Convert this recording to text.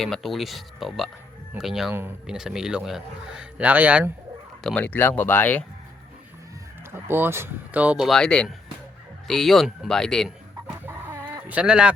Matulis pababa. Ang kanyang pinasamilong yan. Lalaki yan. Ito maliit lang, babae. Tapos, ito babae din. Ito yun, babae din. So, isang lalaki.